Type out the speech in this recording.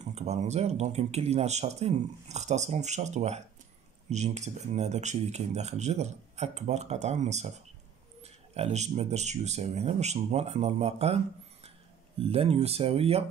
كبر من zéro. Donc يمكن لينا هاد الشرطين نختصرهم في شرط واحد، نجي نكتب ان داكشي اللي كاين داخل الجذر أكبر قطعا من صفر. علاش ما درتش يساوي هنا؟ باش نضمن ان المقام لن يساوي.